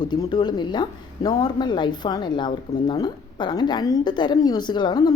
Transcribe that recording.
ബുദ്ധിമുട്ടുകളുമില്ല, normal ലൈഫാണ് എല്ലാവർക്കും എന്നാണ്. അങ്ങനെ രണ്ട് തരം ന്യൂസുകളാണ്.